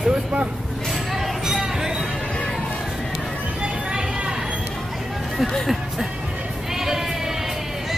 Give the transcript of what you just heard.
Pa.